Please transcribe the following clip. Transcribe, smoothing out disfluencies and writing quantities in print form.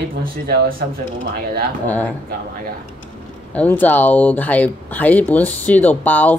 呢本書就深水埗買㗎咋，平價買㗎。咁就係喺本書度包。